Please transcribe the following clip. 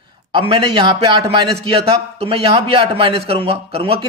अब मैंने यहां पे 8 माइनस किया था तो मैं यहां भी 8 माइनस करूंगा कि